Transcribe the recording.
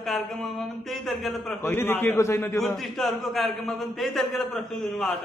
कार्यक्रममा पनि त्यही तरिकाले प्रस्तुत कहिले देखिएको छैन त्यो। बुद्धिस्टहरूको कार्यक्रममा पनि त्यही तरिकाले प्रस्तुत हुनुभएको।